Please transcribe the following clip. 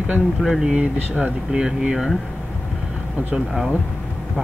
You can clearly declare here console out.